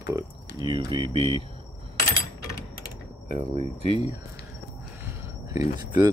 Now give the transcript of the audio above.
Put UVB LED. He's good.